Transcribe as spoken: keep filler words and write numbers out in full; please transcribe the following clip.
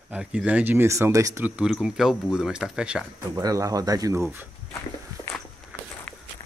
Aqui dá uma dimensão da estrutura como que é o Buda, mas tá fechado. Então bora lá rodar de novo.